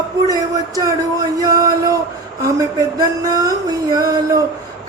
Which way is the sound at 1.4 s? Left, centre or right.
Centre.